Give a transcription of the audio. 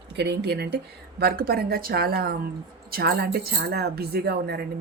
ఇక్కడ ఏంటి అని అంటే వర్క్ పరంగా చాలా చాలా అంటే చాలా బిజీగా ఉన్నారండి.